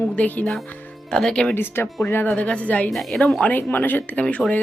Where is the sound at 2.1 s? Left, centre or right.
Left.